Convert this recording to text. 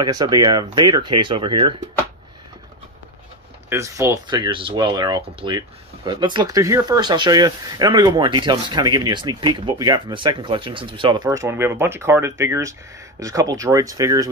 Like I said, the Vader case over here is full of figures as well that are all complete. But let's look through here first. I'll show you. And I'm going to go more in detail. I'm just kind of giving you a sneak peek of what we got from the second collection since we saw the first one. We have a bunch of carded figures. There's a couple droids figures.